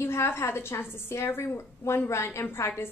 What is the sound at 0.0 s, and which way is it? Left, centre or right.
A woman's voice, left.